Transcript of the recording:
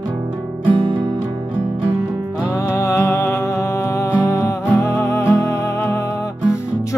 Ah.